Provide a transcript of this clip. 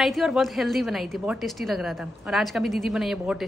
बनाई थी और बहुत हेल्दी बनाई थी, बहुत टेस्टी लग रहा था। और आज का भी दीदी बनाई है, बहुत।